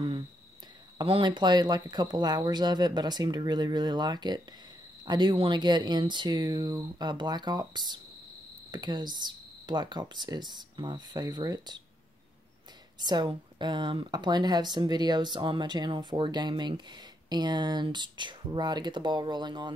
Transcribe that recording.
I've only played like a couple hours of it, but I seem to really, really like it. I do want to get into Black Ops because Black Ops is my favorite. So, I plan to have some videos on my channel for gaming and try to get the ball rolling on.